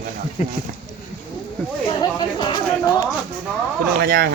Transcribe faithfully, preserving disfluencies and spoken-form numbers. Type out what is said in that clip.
คุณนึงพยาง.